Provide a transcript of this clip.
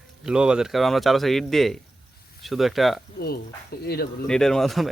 Low budget, কারণ আমরা 4 ইট দিয়ে শুধু একটা নেটের মাধ্যমে।